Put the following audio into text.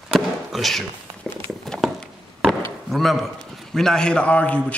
Good shoe. Remember, we're not here to argue with